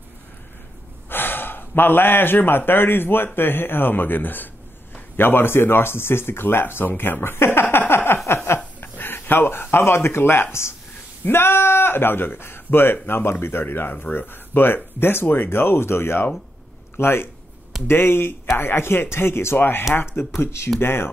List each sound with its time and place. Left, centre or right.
1.0 s speech: left
7.9 s a sound: left
8.8 s speech: left